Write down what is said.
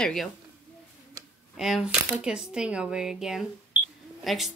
There we go. And flick his thing over again. Next.